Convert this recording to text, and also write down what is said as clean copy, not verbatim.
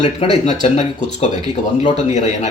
ಇಟ್ಕೊಂಡು ಇದನ್ನ ಚೆನ್ನಾಗಿ ಕುದಿಸ್ಕೋಬೇಕು. ಈಗ ಒಂದು ಲೋಟ ನೀರು.